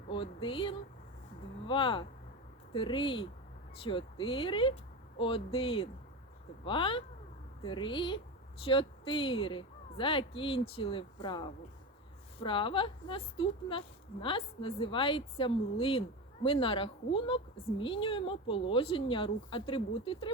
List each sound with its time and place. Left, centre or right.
0.1 s a woman's voice: centre